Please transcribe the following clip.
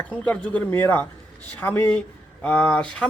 এখনকার যুগের মেয়েরা স্বামী।